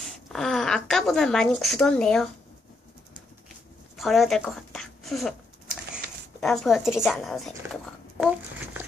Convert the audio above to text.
아, 아까보다 많이 굳었네요. 버려야 될 것 같다. 난 보여드리지 않아도 될 것 같고.